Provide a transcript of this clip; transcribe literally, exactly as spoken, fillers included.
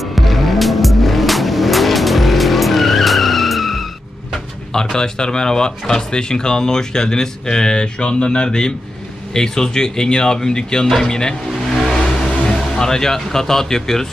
Arkadaşlar merhaba. Car Station kanalına hoş geldiniz. Ee, şu anda neredeyim? Egzozcu Engin abim dükkanındayım yine. Araca cutout yapıyoruz.